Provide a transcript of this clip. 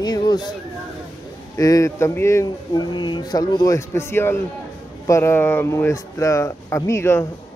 Amigos, también un saludo especial para nuestra amiga.